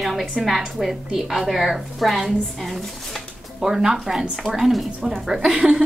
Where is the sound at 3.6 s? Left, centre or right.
Centre.